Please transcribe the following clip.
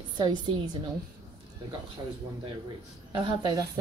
It's so seasonal. They've got to close one day a week. Oh, have they? That's